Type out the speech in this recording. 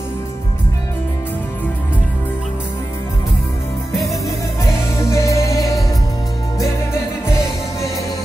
Baby, baby, baby, baby, baby, baby, baby.